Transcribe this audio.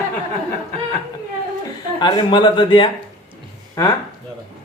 अरे मला तर द्या. हा.